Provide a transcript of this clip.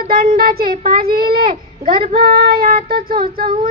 दंडाचे पाजिले गर्भायात चोचवून.